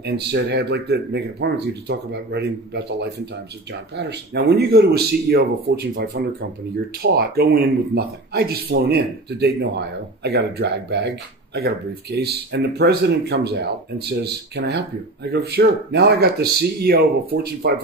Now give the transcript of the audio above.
And said, hey, I'd like to make an appointment with you to talk about writing about the life and times of John Patterson. Now, when you go to a CEO of a Fortune 500 company, you're taught go in with nothing. I just flown in to Dayton, Ohio. I got a drag bag. I got a briefcase. And the president comes out and says, can I help you? I go, sure. Now I got the CEO of a Fortune 500